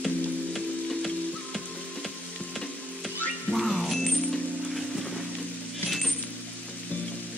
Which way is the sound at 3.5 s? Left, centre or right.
Centre.